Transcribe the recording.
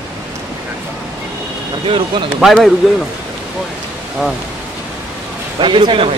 कार्तिक भाई रुको ना। भाई भाई रुक जाइए ना। हाँ भाई रुकिए ना भाई।